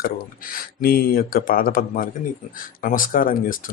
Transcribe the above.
కరోమి. నీ యొక్క పాదపద్మాలకి నీకు నమస్కారం చేస్తున్నాను.